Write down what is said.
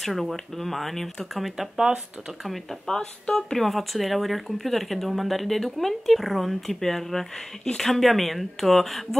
Lo guardo domani. Tocca mettere a posto, tocca mettere a posto. Prima faccio dei lavori al computer che devo mandare dei documenti pronti per il cambiamento.